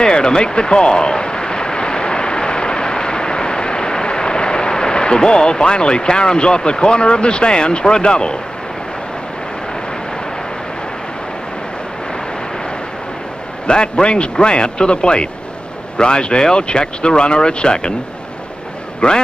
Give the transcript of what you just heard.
There to make the call. The ball finally caroms off the corner of the stands for a double. That brings Grant to the plate. Drysdale checks the runner at second. Grant